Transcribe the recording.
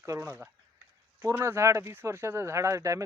करू नका. पूर्ण झाड 20 वर्षाचं झाड आज डॅमेज.